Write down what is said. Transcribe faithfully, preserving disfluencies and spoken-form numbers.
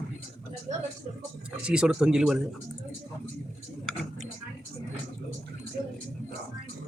சீஸோட தொங்கி இழுவது.